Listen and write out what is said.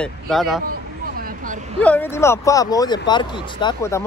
Da. Joj, vidi, ima Pablo ovdje parkić, tako da.